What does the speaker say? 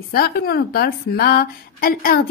عنوان الدرس: ما الأغذية.